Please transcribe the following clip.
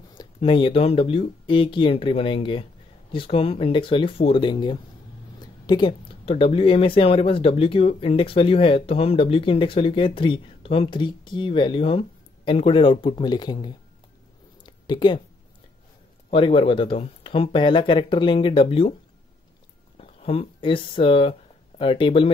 नहीं है, तो हम WA की एंट्री बनाएंगे जिसको हम इंडेक्स वैल्यू 4 देंगे। ठीक है, तो WA में से हमारे पास W की इंडेक्स वैल्यू है, तो हम W की इंडेक्स वैल्यू क्या है 3, तो हम 3 की वैल्यू हम एनकोडेड आउटपुट में लिखेंगे। ठीक है, और एक बार बताता हूँ, हम पहला कैरेक्टर लेंगे W, हम इस टेबल में।